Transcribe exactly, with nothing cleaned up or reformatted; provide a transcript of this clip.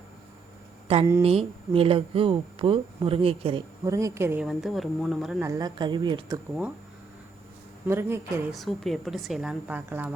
தண்ணி, மிளகு, உப்பு, முருங்கைக்கீரை. முருங்கைக்கீரையை வந்து ஒரு மூணு முறை நல்லா கழுவி எடுத்துக்குவோம். முருங்கைக்கீரை சூப்பு எப்படி செய்யலான்னு பார்க்கலாம்.